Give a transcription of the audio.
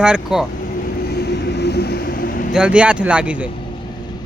હરખો જલ્દી હાથ લાગી જાય.